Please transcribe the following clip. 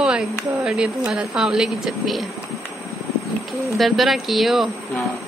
My God, ये तुम्हारा आंवले की चटनी है। ओके, दरदरा की हो। हाँ।